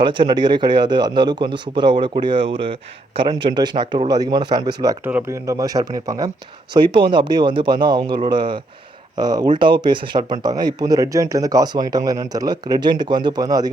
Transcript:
சளைச்ச நடிகரே கிடையாது, அந்த அளவுக்கு வந்து சூப்பராக ஓடக்கூடிய ஒரு current generation actor உள்ள அதிகமான ஃபேன் பேஸ் உள்ள ஆக்டர் அப்படின்ற மாதிரி ஷேர் பண்ணியிருப்பாங்க. ஸோ இப்போ வந்து அப்படியே வந்து பார்த்தா அவங்களோட உல்ட்டாவாக பேச ஸ்டார்ட் பண்ணிட்டாங்க. இப்போ வந்து ரெட் ஜெயிண்ட்லேருந்து காசு வாங்கிட்டாங்களா என்னன்னு தெரியல. ரெட் ஜெயிண்ட்டுக்கு வந்து பார்த்தீங்கன்னா அதிகமாக.